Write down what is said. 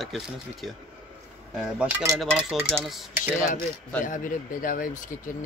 Takıyorsunuz, bitiyor. Başka böyle bana soracağınız bir şey var mı? Abi, Efendim? Habire bedava bisiklet.